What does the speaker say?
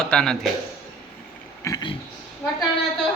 આવતા નથી. વટાણા તો.